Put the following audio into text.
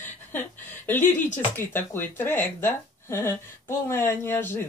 Лирический такой трек, да? Полная неожиданность.